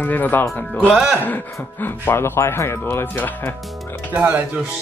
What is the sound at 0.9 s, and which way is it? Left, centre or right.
Speech, centre.